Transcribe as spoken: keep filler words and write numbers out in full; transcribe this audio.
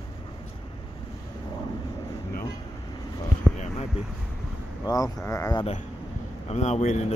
No? Oh, yeah, it might be. Well, I, I gotta, I'm not waiting.